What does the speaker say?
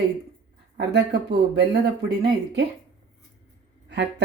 ಅರ್ಧ ಕಪ್ಪು ಬೆಲ್ಲದ ಪುಡಿನ ಇದಕ್ಕೆ ಹಾಕ್ತಾ.